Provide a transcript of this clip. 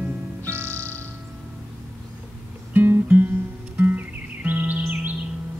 (no speech)